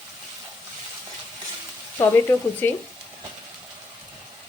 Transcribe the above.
Tomato কুচি।